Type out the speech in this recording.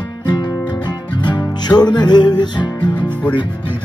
Черный лебедь в поле.